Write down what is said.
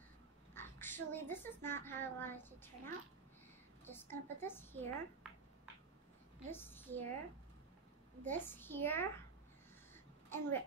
Actually, this is not how I want it to turn out. Just gonna put this here, this here, this here, and we're